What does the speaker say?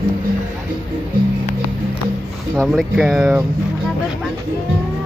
Assalamualaikum. Apa kabar, Pak?